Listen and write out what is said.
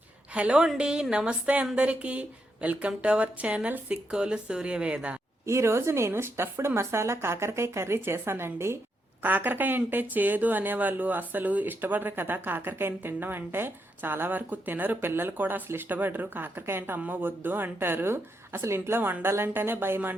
Hello అండి, నమస్తే అందరికీ. Welcome to our channel Sikkolu Suryaveda. ఈరోజు నేను స్టఫ్డ్ మసాలా కాకరకాయ కర్రీ చేశానండి. కాకరకాయ అంటే చేదు అనేవాళ్ళు అసలు ఇష్టపడరు కదా. కాకరకాయని తినడం అంటే చాలా వరకు తినరు, పిల్లలు కూడా అసలు ఇష్టపడరు. కాకరకాయ అంటే అమ్మ వద్దు అంటారు. అసలు ఇంట్లో వండాలంటేనే భయం.